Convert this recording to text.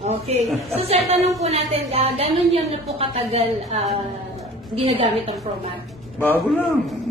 Okay. So sir, tanong po natin, gano'n yun na po katagal ginagamit ang Promag? Bago lang.